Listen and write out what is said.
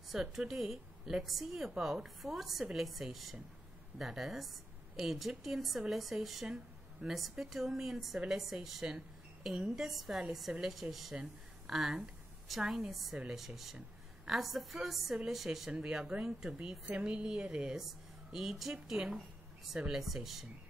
So today let's see about four civilization, that is Egyptian civilization, Mesopotamian civilization, Indus Valley civilization and Chinese civilization. As the first civilization we are going to be familiar is Egyptian civilization.